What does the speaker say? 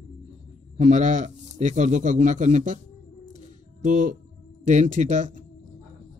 हमारा 1 और 2 का गुणा करने पर, तो tan theta।